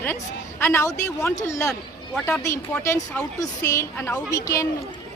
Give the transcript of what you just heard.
And how they want to learn what are the importance, how to sail and how we can.